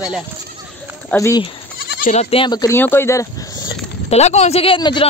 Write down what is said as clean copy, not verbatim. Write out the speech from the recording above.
अभी चराते हैं बकरियों को इधर। तला कौन से खेत में चरा?